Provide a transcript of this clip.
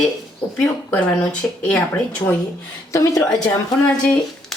ઉપયોગ કરવાનો છે એ આપણે જોઈએ. તો મિત્રો, આ જામફળના જે